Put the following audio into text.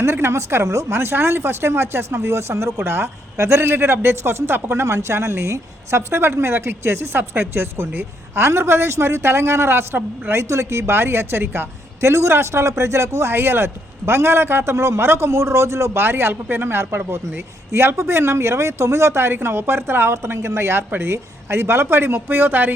అందరికీ నమస్కారములు. మన ఛానల్ని first time watch చేస్తున్న వ్యూవర్స్ అందరూ కూడా weather related updates కోసం తప్పకుండా మన ఛానల్ని సబ్స్క్రైబ్ బటన్ మీద క్లిక్ చేసి సబ్స్క్రైబ్ చేసుకోండి. ఆంధ్రప్రదేశ్ మరియు తెలంగాణ రాష్ట్ర రైతులకి భారీ హెచ్చరిక. తెలుగు రాష్ట్రాల ప్రజలకు హై అలర్ట్. బంగాళాఖాతంలో మరొక 3 రోజుల్లో భారీ అల్పపీడనం ఏర్పడబోతుంది. ఈ అల్పపీడనం 29వ తారీఖున ఉపరితల ఆవర్తనం కింద ఏర్పడి అది బలపడి 30వ తారీఖు.